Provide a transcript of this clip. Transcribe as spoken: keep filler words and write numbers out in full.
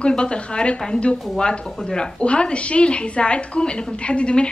كل بطل خارق عنده قوات وقدرات، وهذا الشيء اللي حيساعدكم انكم تحددوا مين.